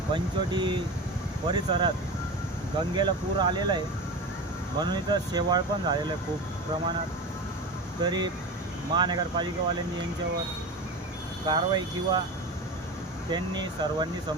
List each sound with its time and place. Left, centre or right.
0.1 s speech: centre
2.9 s speech: centre
8.0 s speech: centre
11.4 s speech: centre
13.3 s speech: centre